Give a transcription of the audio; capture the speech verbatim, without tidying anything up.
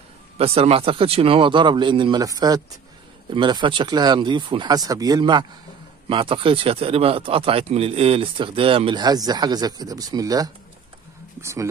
بس أنا ما أعتقدش ان هو ضرب، لأن الملفات الملفات شكلها نظيف ونحاسها بيلمع، ما أعتقدش، هي تقريبا اتقطعت من الايه الاستخدام، الهزة، حاجة زي كده. بسم الله بسم الله.